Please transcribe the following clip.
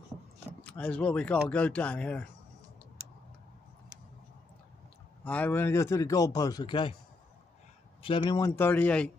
That is what we call go time here. All right, we're going to go through the goalpost, okay? 71-38.